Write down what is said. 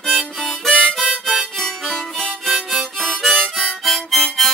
(no speech)